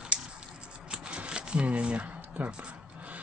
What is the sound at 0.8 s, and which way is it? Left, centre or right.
Shuffling cards, right.